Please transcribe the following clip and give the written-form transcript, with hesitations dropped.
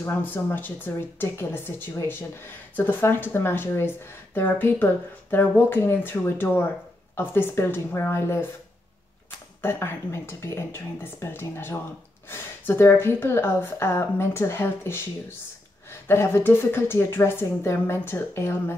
Around so much, it's a ridiculous situation. So the fact of the matter is, there are people that are walking in through a door of this building where I live that aren't meant to be entering this building at all. So there are people of mental health issues that have a difficulty addressing their mental ailments.